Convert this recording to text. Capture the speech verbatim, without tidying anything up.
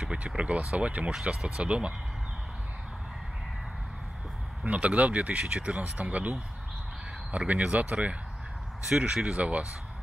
Пойти проголосовать, а можете остаться дома. Но тогда, в две тысячи четырнадцатом году, организаторы все решили за вас.